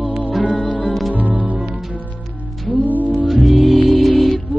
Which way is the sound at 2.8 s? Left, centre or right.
Right.